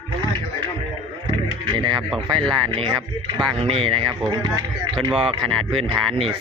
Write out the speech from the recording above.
นี่นะครับ บั้งไฟล้านนี่ครับ บั้งนี่นะครับผม เพิ่นว่าขนาดพื้นฐานนี่